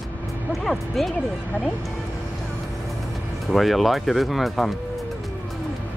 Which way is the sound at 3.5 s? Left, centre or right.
Centre.